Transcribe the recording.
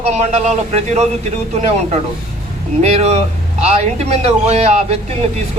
మండలంలో ప్రతిరోజు తిరుగుతూనే ఉంటాడు. మీరు ఆ ఇంటి మీద పోయి ఆ వ్యక్తుల్ని తీసుకు.